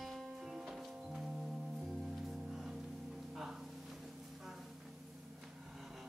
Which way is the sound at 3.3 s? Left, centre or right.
Centre.